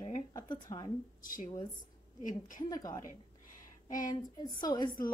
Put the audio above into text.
At the time, she was in kindergarten. And so it's